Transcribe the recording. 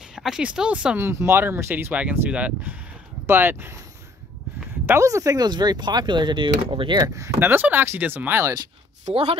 Actually, still some modern Mercedes wagons do that. But that was the thing that was very popular to do over here. Now, this one actually did some mileage.